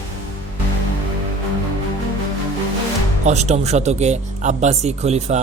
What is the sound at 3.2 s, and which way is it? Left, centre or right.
Speech, right.